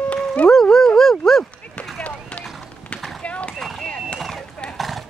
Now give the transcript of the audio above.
Woo, woo, woo, woo.